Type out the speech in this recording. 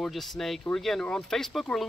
Gorgeous snake. We're on Facebook. We're